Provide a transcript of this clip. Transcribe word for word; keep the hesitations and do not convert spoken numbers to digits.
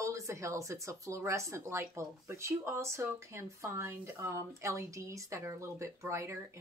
Old as the hills. It's a fluorescent light bulb, but you also can find um, L E Ds that are a little bit brighter.